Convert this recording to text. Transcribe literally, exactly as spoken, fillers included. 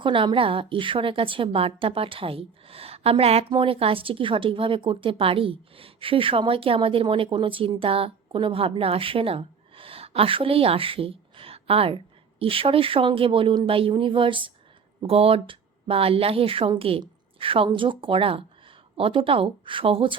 যখন আমরা ঈশ্বরের কাছে বার্তা পাঠাই, আমরা এক মনে কাজটি কি সঠিকভাবে করতে পারি? সেই সময় কি আমাদের মনে কোনো চিন্তা, কোনো ভাবনা আসে না? আসলেই আসে। আর ঈশ্বরের সঙ্গে বলুন বা ইউনিভার্স, গড বা আল্লাহের সঙ্গে সংযোগ করা অতটাও সহজ।